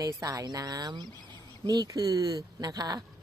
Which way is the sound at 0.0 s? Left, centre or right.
Right.